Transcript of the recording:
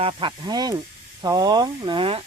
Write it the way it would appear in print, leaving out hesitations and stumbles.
ผัดแห้ง2นะฮะ